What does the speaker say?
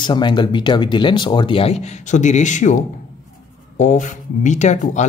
Some angle beta with the lens or the eye. So the ratio of beta to